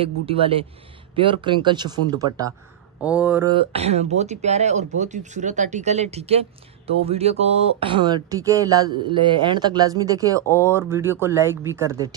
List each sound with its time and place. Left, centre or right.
0.0 s speech: centre